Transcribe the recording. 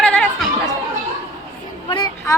মানে।